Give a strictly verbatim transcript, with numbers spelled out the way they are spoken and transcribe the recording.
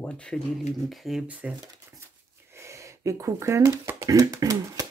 Wort für die lieben Krebse. Wir gucken.